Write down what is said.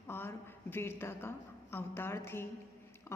और वीरता का अवतार थी।